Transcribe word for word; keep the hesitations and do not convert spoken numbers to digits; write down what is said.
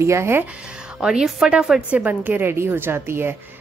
दिया है और ये फटाफट से बन के रेडी हो जाती है।